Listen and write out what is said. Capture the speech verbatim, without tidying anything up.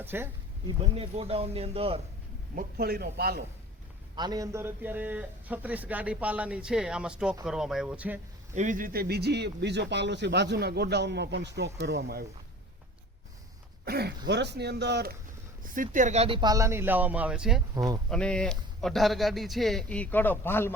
છે. એ બંને ગોડાઉનની અંદર મગફળીનો પાલો, આની અંદર અત્યારે છત્રીસ ગાડી પાલાની છે, આમાં સ્ટોક કરવામાં આવ્યો છે. એવી જ રીતે બીજી બીજો પાલો છે, બાજુના ગોડાઉનમાં પણ સ્ટોક કરવામાં આવ્યો. વર્ષની અંદર સિત્તેર ગાડી પાલાની લાવવામાં આવે છે અને અઢાર ગાડી છે એ કડપ ભાલમાં.